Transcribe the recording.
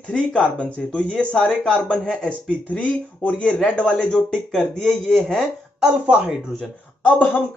3 carbon से। तो ये सारे कार्बन है sp3 और ये रेड वाले जो टिक कर दिए ये हैं अल्फा हाइड्रोजन। अब हम